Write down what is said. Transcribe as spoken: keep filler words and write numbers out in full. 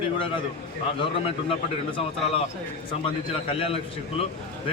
కూడా కాదు, ఆ గవర్నమెంట్ ఉన్నప్పటి రెండు సంవత్సరాల సంబంధించిన కళ్యాణ లక్ష్మి చెక్కులు.